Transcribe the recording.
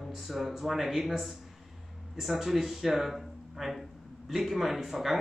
Und so ein Ergebnis ist natürlich ein Blick immer in die Vergangenheit.